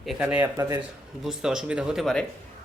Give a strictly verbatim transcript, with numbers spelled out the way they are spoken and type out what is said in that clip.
এখানে আপনাদের বুঝতে অসুবিধা হতে পারে।